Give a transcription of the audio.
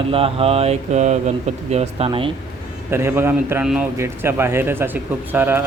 हा एक गणपती देवस्थान आहे. तर हे बघा मित्रांनो, गेटच्या बाहेरच असे खूप सारा.